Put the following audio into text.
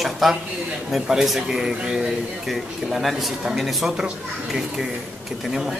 Ya está. Me parece que el análisis también es otro, que es que tenemos.